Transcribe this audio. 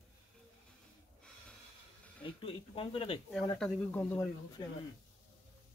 একটু একটু কম করে দেখ। এখন একটা দিবি, গন্ধ বাড়িব, ফ্লেভার।